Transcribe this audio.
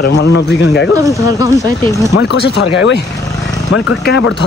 मलाई नोकरी गएको। मैले कसरी थर्काएँ? मैले कहाँबाट?